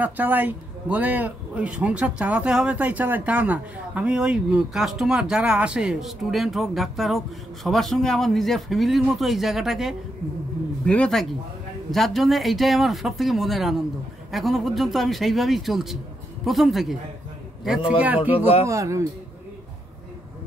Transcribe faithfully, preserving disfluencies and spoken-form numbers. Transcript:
চালাই বলে ওই সংসার চালাতে হবে তাই চালাই তা না, আমি ওই কাস্টমার যারা আসে, স্টুডেন্ট হোক ডাক্তার হোক, সবার সঙ্গে আমার নিজের ফ্যামিলির মতো এই জায়গাটাকে ভেবে থাকি, যার জন্যে এইটাই আমার সবথেকে মনের আনন্দ। এখনও পর্যন্ত আমি সেইভাবেই চলছি প্রথম থেকে। এর থেকে আর কি বলবো আর আমি।